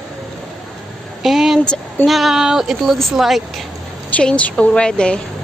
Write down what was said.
And now it looks like changed already.